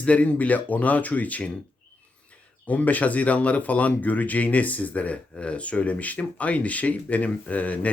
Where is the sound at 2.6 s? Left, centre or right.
Left.